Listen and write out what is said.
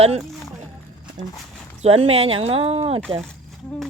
สวนแม่หยังน้อจ้ะ